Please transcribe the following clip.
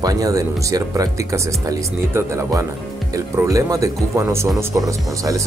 España a denunciar prácticas estalinistas de La Habana. El problema de Cuba no son los corresponsales.